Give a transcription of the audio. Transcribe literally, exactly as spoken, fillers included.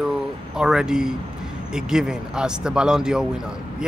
Already a given as the Ballon d'Or winner.